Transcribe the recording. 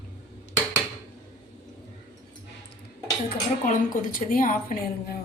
அதுக்கப்புறம் குழம்பு கொதிச்சதையும் ஆஃப் பண்ணிடுங்க.